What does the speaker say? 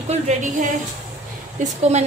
बिल्कुल रेडी है। इसको मैंने।